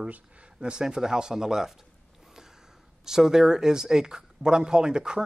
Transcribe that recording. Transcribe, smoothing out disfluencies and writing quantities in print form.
And the same for the house on the left. So there is what I'm calling the current